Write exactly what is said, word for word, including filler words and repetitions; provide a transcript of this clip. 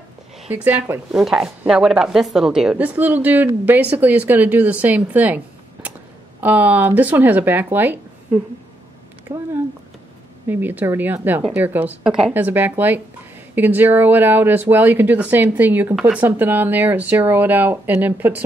Exactly. Okay. Now what about this little dude? This little dude basically is gonna do the same thing. Um, this one has a backlight. Mm-hmm. Come on on. Maybe it's already on. No, there it goes. Okay. Has a backlight. You can zero it out as well. You can do the same thing. You can put something on there, zero it out, and then put some